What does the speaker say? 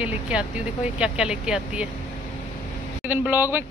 लेके आती हूँ, देखो ये क्या क्या लेके आती है। एक दिन ब्लॉग में।